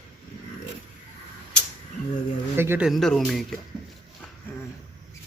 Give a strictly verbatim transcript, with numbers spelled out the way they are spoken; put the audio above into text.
ആക്കിയിട്ട് എന്റെ റൂമിൽ നിൽക്കുക.